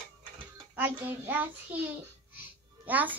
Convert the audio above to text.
Like that's